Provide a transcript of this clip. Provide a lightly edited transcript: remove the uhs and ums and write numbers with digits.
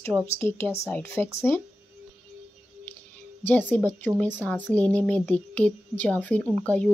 Drops के क्या side effects हैं, जैसे बच्चों में सांस लेने में दिक्कत या फिर उनका जो।